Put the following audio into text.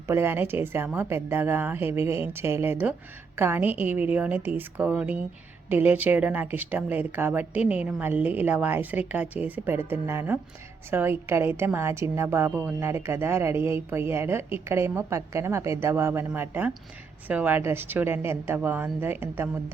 సింపుల్గానే చేసాము, పెద్దగా హెవీగా ఏం చేయలేదు. కానీ ఈ వీడియోని తీసుకొని డిలే చేయడం నాకు ఇష్టం లేదు కాబట్టి నేను మళ్ళీ ఇలా వాయిస్ రికార్డ్ చేసి పెడుతున్నాను. సో ఇక్కడైతే మా చిన్న బాబు ఉన్నాడు కదా, రెడీ అయిపోయాడు. ఇక్కడేమో పక్కన మా పెద్ద బాబు అనమాట. సో ఆ డ్రెస్ చూడండి ఎంత బాగుందో, ఎంత ముద్దు.